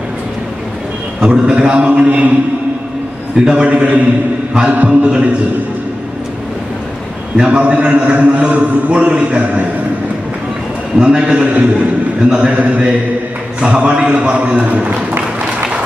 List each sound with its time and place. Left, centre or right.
1.2 s a man's voice: right
3.3 s a man's voice: centre
7.3 s a man's voice: centre
11.0 s a man's voice: right